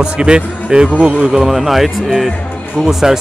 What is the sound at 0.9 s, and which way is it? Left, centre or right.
Speech, right.